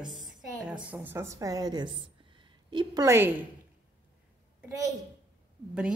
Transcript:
Férias. Essas são suas férias. E play? Play.